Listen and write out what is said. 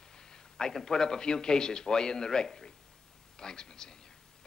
I can put up a few cases for you in the rectory. Thanks, Monsignor.